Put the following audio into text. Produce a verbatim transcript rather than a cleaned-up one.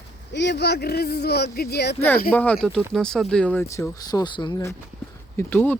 Либо грызок где-то. Як багато тут насадили цих сосен, глянь. І тут.